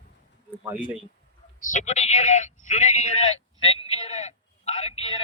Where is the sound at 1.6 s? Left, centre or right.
Left.